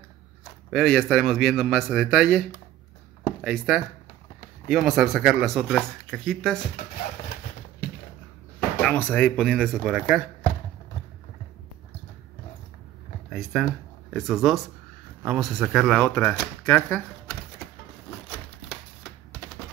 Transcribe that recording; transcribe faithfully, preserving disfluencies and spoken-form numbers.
Pero ya estaremos viendo más a detalle. Ahí está. Y vamos a sacar las otras cajitas. Vamos a ir poniendo esto por acá. Ahí están estos dos. Vamos a sacar la otra caja.